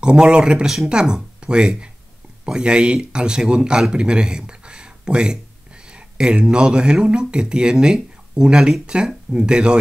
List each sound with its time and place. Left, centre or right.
0.0 s speech: centre